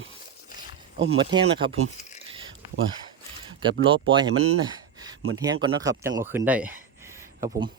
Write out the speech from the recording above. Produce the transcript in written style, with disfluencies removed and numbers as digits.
โอ้หมดแห้งนะครับผม ว่า กับรอปล่อยให้มัน หมดแห้งก่อนนะครับจังเอาขึ้นได้ ครับผม